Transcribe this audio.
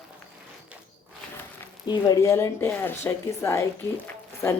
ఈ వడియాలంటే హర్షకి, సాయికి, సన్నీ.